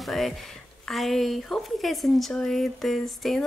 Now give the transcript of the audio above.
But I hope you guys enjoyed this day in the